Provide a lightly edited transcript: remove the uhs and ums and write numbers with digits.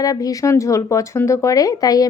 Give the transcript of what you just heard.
ভীষণ ঝোল পছন্দ করে, তাই।